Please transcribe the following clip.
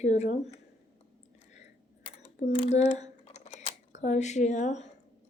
Yapıyorum. Bunu da karşıya.